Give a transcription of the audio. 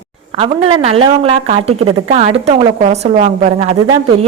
அவங்கள நல்லவங்களா காட்டிக்கிறதுக்கு அடுத்தவங்கள குறை சொல்லுவாங்க பாருங்க, அதுதான் பெரிய.